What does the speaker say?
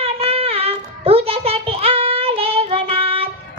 तुझ्यासाठी आले वनात.